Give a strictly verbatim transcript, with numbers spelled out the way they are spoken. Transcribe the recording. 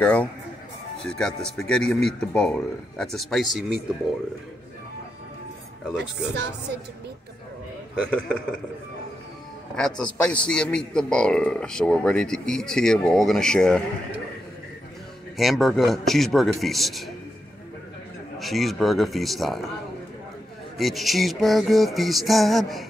Girl, she's got the spaghetti and meatball. That's a spicy meatball. That looks good. Sausage meatball. That's a spicy meatball. So we're ready to eat here. We're all gonna share. Hamburger, cheeseburger feast. Cheeseburger feast time. It's cheeseburger feast time.